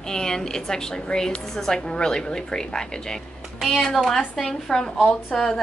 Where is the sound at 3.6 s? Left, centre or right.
Centre.